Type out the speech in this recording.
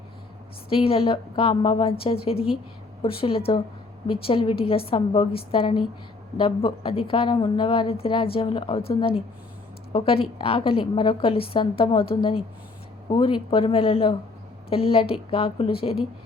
స్త్రీలలో కామవాంఛ పెరిగి పురుషులతో విచ్చలవిడిగా సంభోగిస్తారని, డబ్బు అధికారం ఉన్నవారిది రాజ్యంలో అవుతుందని, ఒకరి ఆకలి మరొకరి సొంతమవుతుందని, ఊరి పొలిమేరలలో తెల్లటి కాకులు చేరి.